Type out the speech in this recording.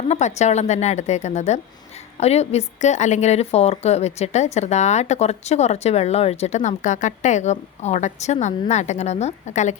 പച്ചവെള്ളം തന്നെ എടുത്തേക്കുന്നത്. ഒരു വിസ്ക് അല്ലെങ്കിൽ ഒരു ഫോർക്ക് വെച്ചിട്ട് ചെറുതായിട്ട് കുറച്ച് കുറച്ച് വെള്ളം ഒഴിച്ചിട്ട് നമുക്ക് ആ കട്ടയൊക്കെ ഉടച്ച് നന്നായിട്ട് ഇങ്ങനെ ഒന്ന് കലക്കി.